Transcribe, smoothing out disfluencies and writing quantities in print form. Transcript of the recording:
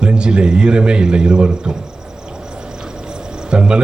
நெஞ்சிலே ஈரமே இல்லை இருவருக்கும். தன்.